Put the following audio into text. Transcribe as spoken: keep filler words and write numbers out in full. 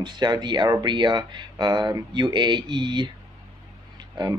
Saudi Arabia, um, U A E, um,